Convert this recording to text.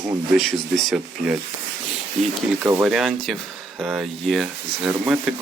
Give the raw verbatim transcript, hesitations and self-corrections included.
Д шістдесят п'ять. Є кілька варіантів, є з герметиком.